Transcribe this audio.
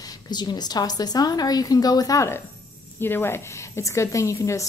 Because you can just toss this on or you can go without it. Either way, it's a good thing you can just